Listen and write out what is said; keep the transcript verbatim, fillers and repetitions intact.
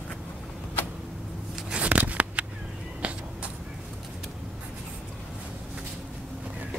(no speech)